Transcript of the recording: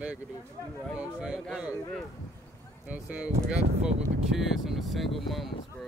Negative. You know what I'm saying? I gotta do that. You know what I'm saying? We got to fuck with the kids and the single mamas, bro.